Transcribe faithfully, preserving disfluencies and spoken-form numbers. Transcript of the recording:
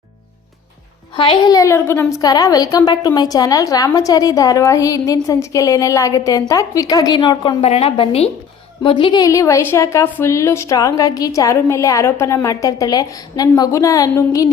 Hi, hello, ಎಲ್ಲರಿಗೂ ನಮಸ್ಕಾರ. Welcome back to my channel. Ramachari ಧಾರಾವಾಹಿ ಇಂದಿನ ಸಂಚಿಕೆಯಲ್ಲಿ ಏನೆಲ್ಲ ಆಗುತ್ತೆ ಅಂತ ಕ್ವಿಕ್ ಆಗಿ ನೋಡ್ಕೊಂಡು ಬರೋಣ ಬನ್ನಿ. ಮೊದಲಿಗೆ ಇಲ್ಲಿ ವೈಶಾಖ ಫುಲ್ಲು ಸ್ಟ್ರಾಂಗ್ ಆಗಿ ಚಾರು ಮೇಲೆ ಆರೋಪನ ಮಾಡ್ತಾ ಇರ್ತಾಳೆ. ನನ್ನ ಮಗುನ ನುಂಗಿ.